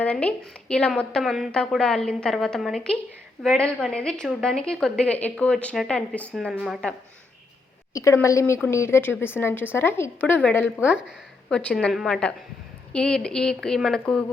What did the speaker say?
కదండి. ఇలా మొత్తం అంతా కూడా అల్లిన తర్వాత మనకి వెడల్పు అనేది చూడడానికి కొద్దిగా ఎక్కువ వచ్చినట్టు అనిపిస్తుంది అనమాట. ఇక్కడ మళ్ళీ మీకు నీట్గా చూపిస్తున్నాను చూసారా, ఇప్పుడు వెడల్పుగా వచ్చిందనమాట. ఈ ఈ మనకు.